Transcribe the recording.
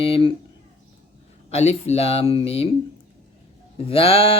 আলিফ লাম মিম।